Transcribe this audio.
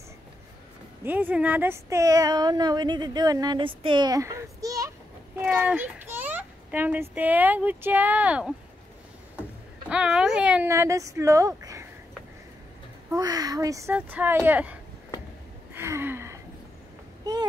This is another stair. Oh no, we need to do another stair. Yeah. Down the stair. Good job. Oh, here another slope. Wow, we're so tired. Here.